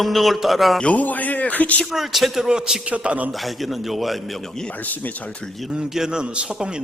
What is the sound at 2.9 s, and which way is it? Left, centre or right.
Speech, right.